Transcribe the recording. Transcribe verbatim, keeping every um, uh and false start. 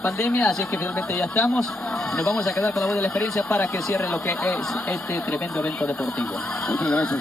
Pandemia, así es que finalmente ya estamos. Nos vamos a quedar con la voz de la experiencia para que cierre lo que es este tremendo evento deportivo. Muchas gracias.